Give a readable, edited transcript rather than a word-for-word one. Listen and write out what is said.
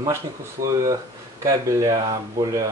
В домашних условиях кабеля более